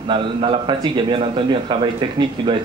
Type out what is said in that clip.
Dans la pratique, il y a bien entendu un travail technique qui doit être